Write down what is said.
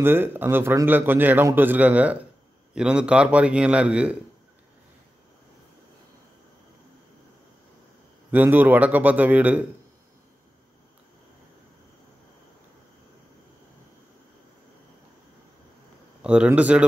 வந்து அந்த ஃப்ரண்டில் கொஞ்சம் இடம் விட்டு வச்சுருக்காங்க. இதில் வந்து கார் பார்க்கிங் எல்லாம் இருக்குது. இது வந்து ஒரு வடக்க பார்த்த வீடு. அது ரெண்டு சைடு.